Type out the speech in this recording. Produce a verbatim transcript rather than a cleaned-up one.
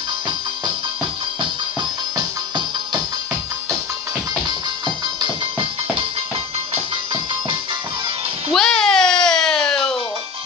Wow!